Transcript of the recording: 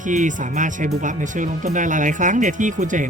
ที่สามารถใช้ Blue Buff ในช่วงเริ่มต้นได้หลาย ๆ ครั้งเนี่ยที่คุณจะเห็น